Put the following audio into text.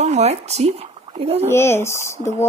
Right? See? It doesn't. Yes, the